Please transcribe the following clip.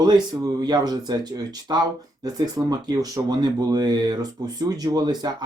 Колись я вже це читав за цих слимаків, що вони були розповсюджувалися.